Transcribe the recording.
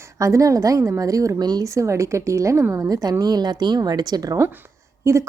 அதனால தான் இந்த மாதிரி ஒரு மெல்லிசு வடிகட்டியில் நம்ம வந்து தண்ணி எல்லாத்தையும் வடிச்சிடுறோம். இது.